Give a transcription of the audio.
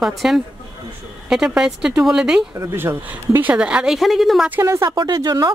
পাচ্ছেন। এটা প্রাইসটা একটু বলে দিই, এটা 20,000। 20,000। আর এখানে কিন্তু মাঝখানে সাপোর্টের জন্য।